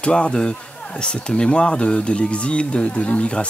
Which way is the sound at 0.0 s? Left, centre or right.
Left.